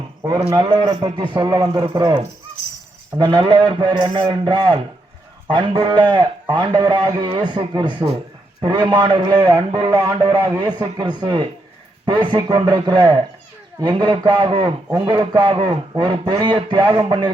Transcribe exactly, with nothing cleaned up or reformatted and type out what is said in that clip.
ஒரு நல்லவரை பற்றி சொல்ல வந்திருக்கிறோம். அந்த நல்லவர் பெயர் என்னவென்றால் அன்புள்ள ஆண்டவராகிய இயேசு கிறிஸ்து. பிரியமானவர்களே, அன்புள்ள ஆண்டவராக இயேசு கிறிஸ்து பேசிக் கொண்டிருக்கிற எங்களுக்காகவும் உங்களுக்காகவும் ஒரு பெரிய தியாகம் பண்ணி.